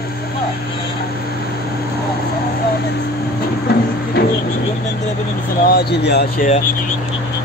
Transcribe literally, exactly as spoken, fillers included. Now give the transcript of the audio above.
Sana zahmet. Bir tane ekibi yönlendirebilir misin acil ya şeye?